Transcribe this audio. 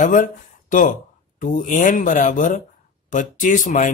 બરાબર? તો 2n બરાબર 25.